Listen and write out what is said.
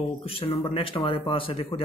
Question number next हमारे पास है, देखो।